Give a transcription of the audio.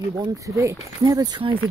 You wanted it, never trying to